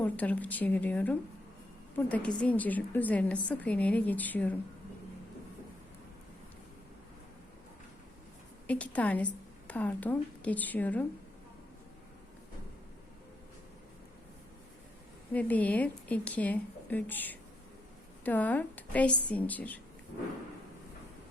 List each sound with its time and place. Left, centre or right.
0.0 s a woman's voice: centre
8.6 s a woman's voice: centre
15.3 s a woman's voice: centre